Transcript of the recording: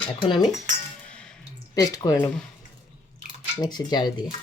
এখন আমি পেস্ট করে নেব মিক্সির জারে দিয়ে।